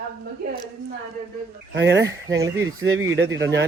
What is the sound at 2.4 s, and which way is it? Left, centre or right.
Speech, centre.